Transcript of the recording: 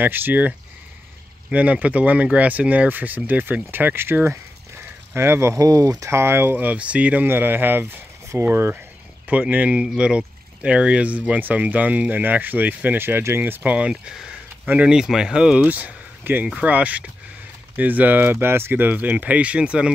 Next year. And then I put the lemongrass in there for some different texture. I have a whole tile of sedum that I have for putting in little areas once I'm done and actually finish edging this pond. Underneath my hose, getting crushed, is a basket of impatiens that I'm